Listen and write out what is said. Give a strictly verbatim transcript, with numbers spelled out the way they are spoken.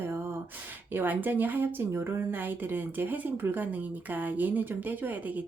완전히 하엽진 요런 아이들은 이제 회생 불가능이니까 얘는 좀 떼줘야 되겠죠.